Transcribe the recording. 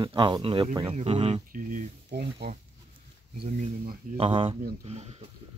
А, ну я понял. Ремень, ролики, помпа заменена. Есть документы, могу.